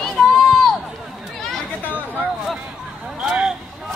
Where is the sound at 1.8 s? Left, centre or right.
Right.